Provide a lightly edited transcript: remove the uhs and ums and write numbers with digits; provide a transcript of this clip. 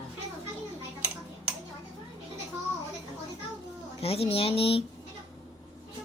그래서 사귀는 날짜 똑같아요. 근데 저 어제 싸우고 강아지 미안해. 새벽.